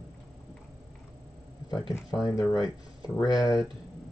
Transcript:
If I can find the right thread.